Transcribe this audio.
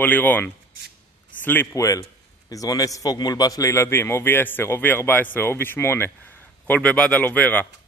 פולירון, סליפוול, מזרוני ספוג מולבש לילדים, OV 10, OV 14, OV 8, הכל בבד אלוברה.